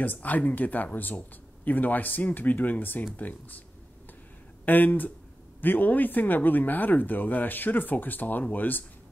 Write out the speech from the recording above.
Because I didn't get that result, even though I seemed to be doing the same things. And the only thing that really mattered, though, that I should have focused on was